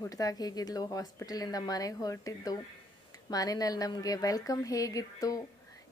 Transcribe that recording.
ಹುಟ್ಟಿದಾಗ ಹೇಗಿದ್ಲು, ಹಾಸ್ಪಿಟಲಿಂದ ಮನೆಗೆ ಹೊರಟಿದ್ದು, ಮನೆಯಲ್ಲಿ ನಮಗೆ welcome ಹೇಗಿತ್ತು.